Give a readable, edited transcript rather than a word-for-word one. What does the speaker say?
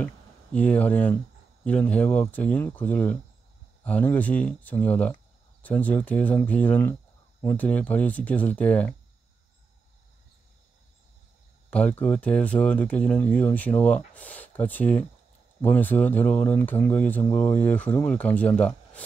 이해하려면 이런 해부학적인 구조를 아는 것이 중요하다. 전측 대상피질은 문틀에 발이 찍혔을 때 발끝에서 느껴지는 위험 신호와 같이 몸에서 내려오는 감각의 정보의 흐름을 감지한다.